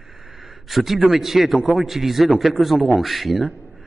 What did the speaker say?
Ce type de métier est encore utilisé dans quelques endroits en Chine.